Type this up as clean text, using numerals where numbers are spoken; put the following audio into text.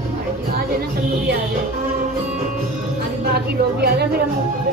आ जाए ना, सन्नू भी आ जाए, अभी बाकी लोग भी आ जाए, फिर हम।